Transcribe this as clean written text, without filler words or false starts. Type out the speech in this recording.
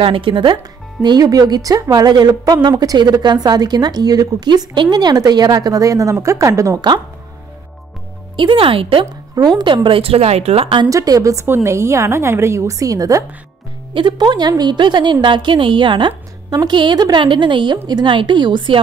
കാണിക്കുന്നത്. നെയ്യ് ഉപയോഗിച്ച് വളരെ എളുപ്പം നമുക്ക് ചെയ്തെടുക്കാൻ സാധിക്കുന്ന ഈ ഒരു കുക്കീസ് എങ്ങനെയാണ് തയ്യാറാക്കുന്നത് എന്ന് നമുക്ക് കണ്ടു നോക്കാം. ഇതിനായിട്ട് റൂം ടെമ്പറേച്ചറിലായിട്ടുള്ള 5 ടേബിൾ സ്പൂൺ നെയ്യാണ് ഞാനിവിടെ യൂസ് ചെയ്യുന്നത്. ഇതിപ്പോൾ ഞാൻ വീട്ടിൽ തന്നെ ഉണ്ടാക്കിയ നെയ്യാണ്. നമുക്ക് ഏത് ബ്രാൻഡിന്റെ നെയ്യും ഇതിനായിട്ട് യൂസ് ചെയ്യാം.